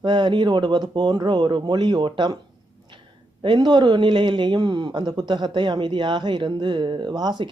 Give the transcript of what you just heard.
நீரோடுவது போன்ற ஒரு மொழியோட்டம். எந்த ஒரு நிலையிலையும் அந்த புத்தகத்தை அமைதியாக இருந்து வாசிக்க.